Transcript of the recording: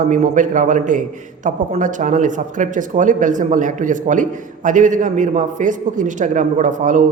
మీ మొబైల్కి రావాలంటే తప్పకుండా ఛానల్ని సబ్స్క్రైబ్ చేసుకోవాలి, బెల్ సింబల్ని యాక్టివ్ చేసుకోవాలి. అదేవిధంగా మీరు మా ఫేస్బుక్, ఇన్స్టాగ్రామ్ను కూడా ఫాలో.